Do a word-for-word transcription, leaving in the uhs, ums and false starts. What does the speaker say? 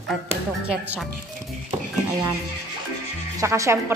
At ito, ketchup. Ayan. Tsaka syempre,